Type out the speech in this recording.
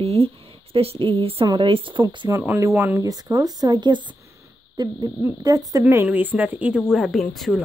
be, especially someone that is focusing on only one musical. So I guess that's the main reason that it would have been too long.